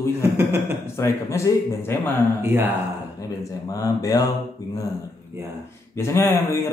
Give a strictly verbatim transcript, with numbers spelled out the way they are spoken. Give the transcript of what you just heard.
Winger. Strikernya sih Benzema. Iya. Strikernya Benzema, Bale winger. Iya. Biasanya yang winger.